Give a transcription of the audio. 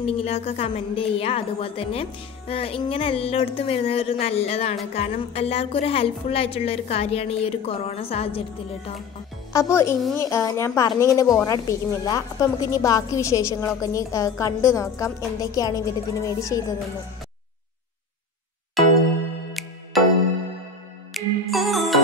ഉണ്ടെങ്കിലൊക്കെ comment ചെയ്യുക. അതുപോലെ തന്നെ ഇങ്ങനെ എല്ലായിടത്തും വരുന്നത് ഒരു നല്ലതാണ്. കാരണം എല്ലാവർക്കും ഒരു ഹെൽപ്ഫുള്ളായിട്ടുള്ളൊരു കാര്യമാണ് ഈ ഒരു കൊറോണ സാഹചര്യത്തിൽ കേട്ടോ. അപ്പോൾ ഇനി ഞാൻ പറഞ്ഞിങ്ങനെ ബോറടിപ്പിക്കുന്നില്ല. അപ്പോൾ നമുക്കിനി ബാക്കി വിശേഷങ്ങളൊക്കെ ഇനി കണ്ടു നോക്കാം, എന്തൊക്കെയാണ് ഇവരിതിനു വേണ്ടി ചെയ്തതെന്ന്.